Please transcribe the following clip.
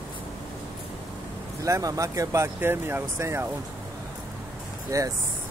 If you like my market bag, tell me, I go send your own. Yes.